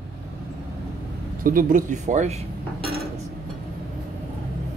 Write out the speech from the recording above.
Tudo bruto de forja.